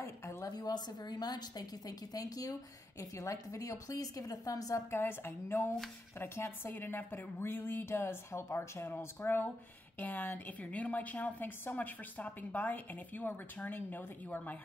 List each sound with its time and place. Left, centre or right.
0.0 s a sound: left
1.2 s a woman's voice: left
3.0 s a woman's voice: left
4.9 s a woman's voice: left